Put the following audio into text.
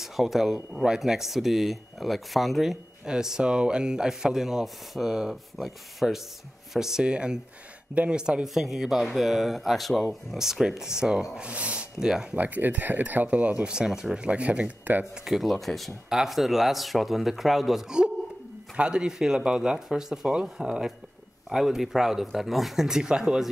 Hotel right next to the like foundry. And I fell in love like first see, and then we started thinking about the actual script. So yeah, like it helped a lot with cinematography, like having that good location. After the last shot, when the crowd was, how did you feel about that, first of all? I would be proud of that moment if I was.